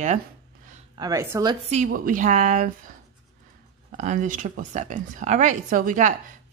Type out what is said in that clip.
Yeah. All right, so let's see what we have on this 777. All right, so we got